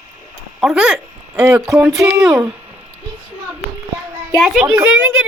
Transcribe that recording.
Arkadaş continue. Gerçek yüzlerini.